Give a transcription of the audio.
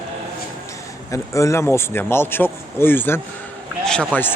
Yani önlem olsun diye. Mal çok. O yüzden şap.